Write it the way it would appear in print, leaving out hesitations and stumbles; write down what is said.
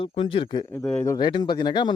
குஞ்சு இருக்குது. இதோட ரேட்டுன்னு பார்த்தீங்கன்னாக்கா நம்ம